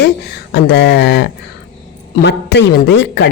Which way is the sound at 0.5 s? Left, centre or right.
Left.